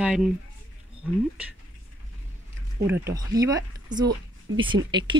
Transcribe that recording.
Rund oder doch lieber so ein bisschen eckig.